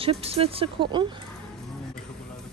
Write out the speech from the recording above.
Chips willst du gucken?